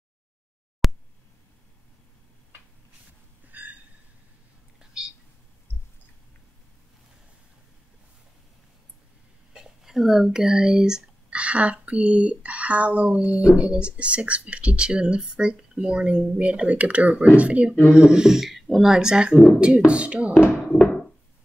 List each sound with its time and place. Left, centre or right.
0.8 s a sound: centre
4.7 s whispering: centre
9.5 s a sound: centre
11.3 s speech: right
17.9 s speech: centre
20.7 s knock: centre